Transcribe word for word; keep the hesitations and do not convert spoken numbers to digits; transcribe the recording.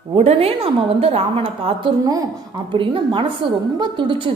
உடனே நாம வந்து ராமனை பார்த்துடணும் அப்படின்னு மனசு ரொம்ப துடிச்சுது.